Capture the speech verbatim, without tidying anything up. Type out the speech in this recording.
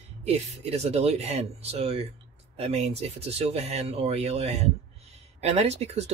if it is a dilute hen. So that means if it's a silver hen or a yellow hen. And that is because